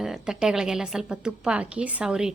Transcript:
ತಟ್ಟೆಗಳಿಗೆಲ್ಲ ಸ್ವಲ್ಪ ತುಪ್ಪ ಹಾಕಿ ಸವರಿ.